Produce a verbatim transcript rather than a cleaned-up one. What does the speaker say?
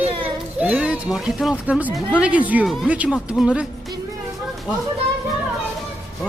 Evet, marketten aldıklarımız burada ne geziyor? Buraya kim attı bunları? Bilmiyorum. Ah.